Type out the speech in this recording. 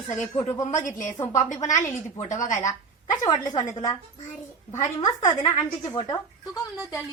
सगळे फोटो पण बघितले, सोनपापडी पण आलेली ती फोटो बघायला. कसे वाटले सोन्या तुला? भारी. भारी, मस्त होते ना आंटीचे फोटो? तू का म्हणत आली?